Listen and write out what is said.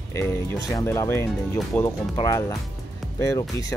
Yo sé dónde la venden, yo puedo comprarla, pero quise